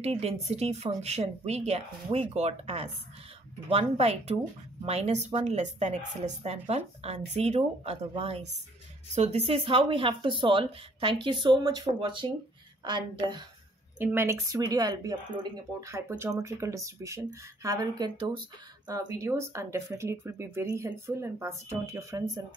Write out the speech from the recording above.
Density function we got as 1 by 2 minus 1 less than x less than 1 and 0 otherwise. So this is how we have to solve. Thank you so much for watching, and in my next video I'll be uploading about hypergeometrical distribution. Have a look at those videos, and definitely it will be very helpful, and pass it on to your friends and